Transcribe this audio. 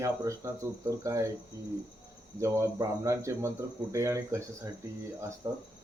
ह्या प्रश्नाचं उत्तर काय आहे की जेव्हा ब्राह्मणांचे मंत्र कुठे आणि कशासाठी असतात?